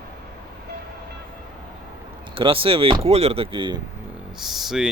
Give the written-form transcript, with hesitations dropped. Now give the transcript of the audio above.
Красивий колір такий, синій.